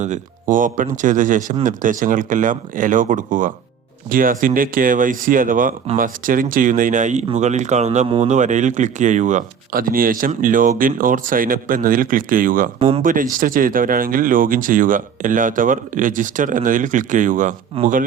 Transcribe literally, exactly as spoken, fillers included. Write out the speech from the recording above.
Open ചെയ്ത ശേഷം നിർദ്ദേശങ്ങൾക്കെല്ലാം hello കൊടുക്കുക. ഗ്യാസിന്റെ K Y C അഥവാ മസ്റ്ററിംഗ് ചെയ്യുന്നതിനായി മുകളിൽ കാണുന്ന മൂന്ന് വരയിൽ ക്ലിക്ക് ചെയ്യുക. അതിനുശേഷം login or sign up എന്നതിൽ ക്ലിക്ക് ചെയ്യുക. മുമ്പ് രജിസ്റ്റർ ചെയ്തവരാണെങ്കിൽ ലോഗിൻ ചെയ്യുക, അല്ലാത്തവർ രജിസ്റ്റർ എന്നതിൽ ക്ലിക്ക് ചെയ്യുക. മുകളിൽ.